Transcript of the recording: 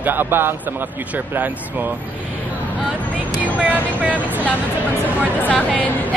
Nag-aabang sa mga future plans mo. Thank you. Maraming maraming salamat sa pagsuporta sa akin.